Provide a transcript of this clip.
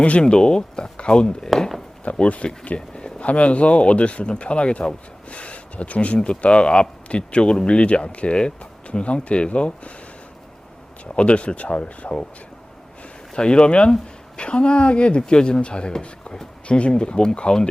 중심도 딱 가운데 딱 올 수 있게 하면서 어드레스를 좀 편하게 잡으세요. 자, 중심도 딱 앞 뒤쪽으로 밀리지 않게 딱 둔 상태에서 자, 어드레스를 잘 잡아보세요. 자, 이러면 편하게 느껴지는 자세가 있을 거예요. 중심도 몸 가운데.